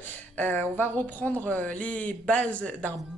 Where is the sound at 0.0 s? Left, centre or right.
Left.